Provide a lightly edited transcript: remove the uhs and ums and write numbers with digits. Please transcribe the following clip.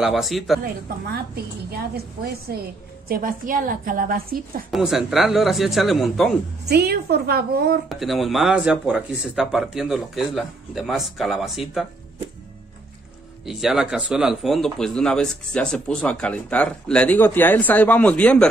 Calabacita. El tomate y ya después se vacía la calabacita. Vamos a entrarle ahora sí a echarle montón. Sí, por favor. Ya tenemos más, ya por aquí se está partiendo lo que es la demás calabacita. Y ya la cazuela al fondo, pues de una vez ya se puso a calentar. Le digo, tía Elsa, ahí vamos bien, ¿verdad?